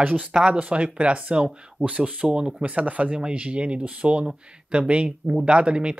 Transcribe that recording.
Ajustado a sua recuperação, o seu sono, começado a fazer uma higiene do sono, também mudado a alimentação.